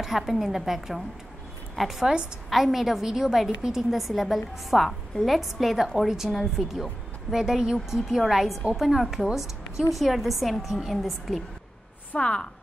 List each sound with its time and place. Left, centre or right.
0.0 s a woman's voice: centre
12.2 s a woman's voice: centre